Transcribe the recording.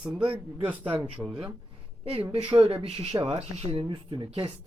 Aslında göstermiş olacağım. Elimde şöyle bir şişe var. Şişenin üstünü kestim.